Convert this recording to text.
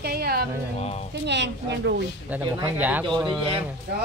Cái nhang ruồi. Đây là một khán giả của.